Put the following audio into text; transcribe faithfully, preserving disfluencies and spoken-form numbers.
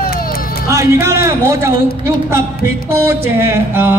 嗱，而家咧我就要特別多謝啊。